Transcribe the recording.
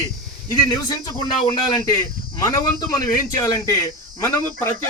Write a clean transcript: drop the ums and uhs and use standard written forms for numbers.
ఇది నివసించకుండా ఉండాలంటే మన వంతు మనం ఏం చేయాలంటే మనము ప్రతి